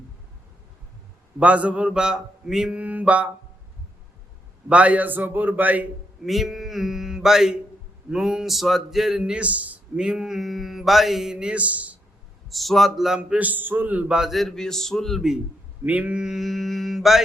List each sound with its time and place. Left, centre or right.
1.4 s speech: right
2.7 s a man's voice: right
4.7 s a man's voice: right
6.2 s a man's voice: centre; by 11.9 s right
12.5 s a man's voice: centre
13.1 s a man's voice: right
14.1 s a man's voice: centre
15.9 s a man's voice: right
16.2 s a man's voice: centre